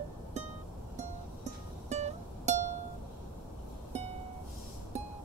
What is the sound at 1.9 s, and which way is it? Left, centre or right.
Music, centre.